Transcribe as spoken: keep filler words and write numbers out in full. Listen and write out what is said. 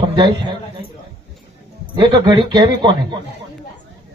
સમજાય છે? એક ઘડી કેવી કોને?